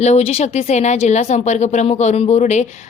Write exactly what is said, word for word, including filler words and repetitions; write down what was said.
लहुजी शक्ती सेना जिल्हा संपर्क प्रमुख अरुण बोरुडे.